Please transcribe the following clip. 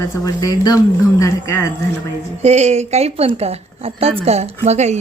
Birthday एकदम धूमधडाक्यात झाला पाहिजे. हे काही पण का, आताच का बघा.